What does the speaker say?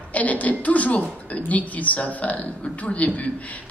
Elle était toujours Niki de Saint-Phalle, au tout début.